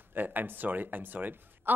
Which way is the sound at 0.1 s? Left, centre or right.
Right.